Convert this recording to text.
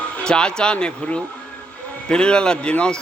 చాచా నెహ్రూ పిల్లల దినోత్సవం.